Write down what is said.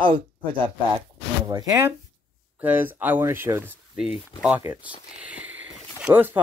I'll put that back whenever I can, because I want to show the pockets. Both